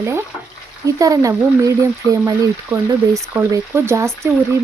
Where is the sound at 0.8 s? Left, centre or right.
Right.